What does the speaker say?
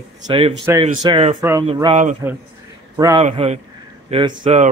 Save Sarah from the Robin Hood. Robin Hood. It's the